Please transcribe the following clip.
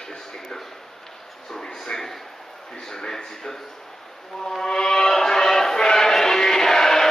His kingdom. So we sing. Please remain seated. What a friend we have.